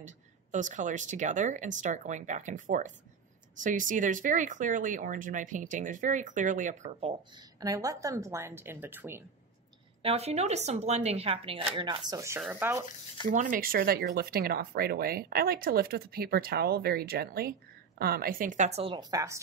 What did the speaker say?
Those colors together and start going back and forth. So you see there's very clearly orange in my painting, there's very clearly a purple, and I let them blend in between. Now if you notice some blending happening that you're not so sure about, you want to make sure that you're lifting it off right away. I like to lift with a paper towel very gently. I think that's a little faster.